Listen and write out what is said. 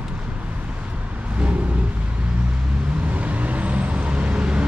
(no speech)